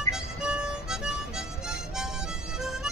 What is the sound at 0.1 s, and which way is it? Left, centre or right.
Harmonica, centre.